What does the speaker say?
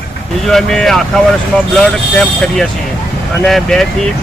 બીજું, અમે આખા વર્ષમાં બ્લડ કેમ્પ કરીએ છીએ અને 2થી